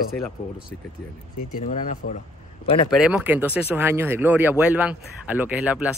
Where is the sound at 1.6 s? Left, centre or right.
Left.